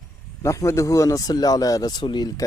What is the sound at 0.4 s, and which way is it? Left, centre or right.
Speech, left.